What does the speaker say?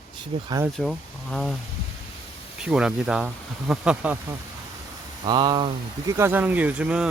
집에 가야죠. 아, 피곤합니다. 아, 늦게까지 하는 게 요즘은.